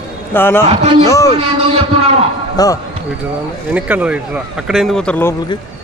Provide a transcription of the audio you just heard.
నా అర్థం చేసుకుని ఎందుకు చెప్తున్నాము? ఇటు రా, వెనక్కండి రా, ఇటు రా. అక్కడ ఎందుకు పోతారు లోపలికి?